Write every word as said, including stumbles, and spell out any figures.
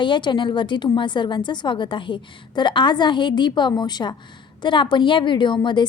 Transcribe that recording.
या चॅनलवरती तुम्हा सर्वांचं स्वागत आहे. तर आज आहे दीप अमावस्या. तर आपण या व्हिडिओमध्ये.